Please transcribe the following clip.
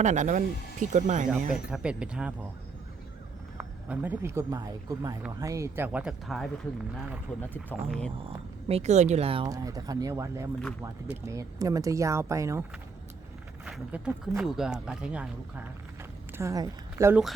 ขนาดนั้นมันผิดกฎหมายไหมอะ จะเอาเป็ดถ้าเป็ดเป็น5พอ มันไม่ได้ผิดกฎหมาย กฎหมายเขาให้จากวัดจากท้ายไปถึงหน้ากันชนนะ12 เมตร อ๋อไม่เกินอยู่แล้ว ใช่แต่คันนี้วัดแล้วมันอยู่ประมาณ11 เมตร เดี๋ยวมันจะยาวไปเนาะ มันก็ต้องขึ้นอยู่กับการใช้งานของลูกค้า ใช่ แล้วลูก